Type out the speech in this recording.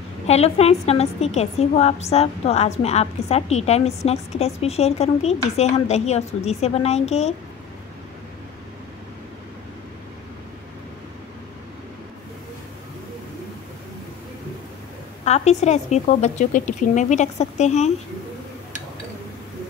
Hello friends, नमस्ते। कैसे हो आप सब? तो आज मैं आपके साथ T time snacks की रेसिपी शेयर करूंगी, जिसे हम दही और सूजी से बनाएंगे। आप इस रेसिपी को बच्चों के टिफ़िन में भी रख सकते हैं।